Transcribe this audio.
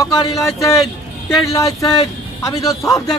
সরকারি licence, trade licence, আমি তো সব।